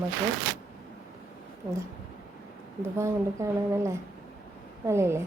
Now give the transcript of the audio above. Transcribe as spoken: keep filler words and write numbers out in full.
നമുക്ക്. എന്താ ഇത് വാങ്ങേണ്ട കാണാനല്ലേ, നല്ലല്ലേ?